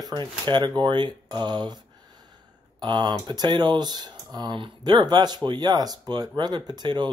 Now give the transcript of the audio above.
Different category of potatoes. They're a vegetable, yes, but regular potatoes.